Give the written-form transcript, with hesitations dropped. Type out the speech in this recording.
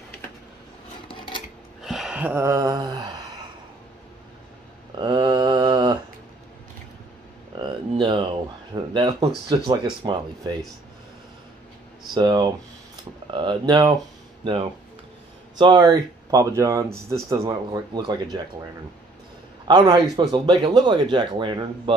No, that looks just like a smiley face. So, no. Sorry, Papa John's. This does not look like a jack-o'-lantern. I don't know how you're supposed to make it look like a jack-o'-lantern, but.